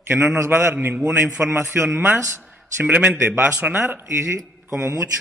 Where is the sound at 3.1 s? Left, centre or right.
Right.